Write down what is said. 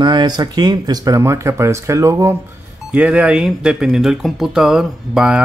Una vez aquí, esperamos a que aparezca el logo y desde ahí, dependiendo del computador, va